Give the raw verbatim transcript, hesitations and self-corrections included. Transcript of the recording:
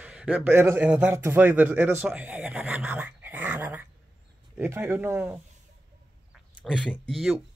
Era, era Darth Vader, era só. Epá, eu não. Enfim, e eu.